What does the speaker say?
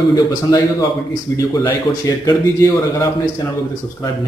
video पसंद आई हो तो आप इस वीडियो को लाइक और शेयर कर दीजिए, और अगर आपने इस चैनल को अभी तक सब्सक्राइब